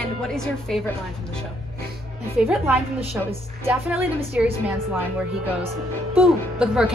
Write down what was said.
And what is your favorite line from the show? My favorite line from the show is definitely the Mysterious Man's line where he goes, "Boo, looking for a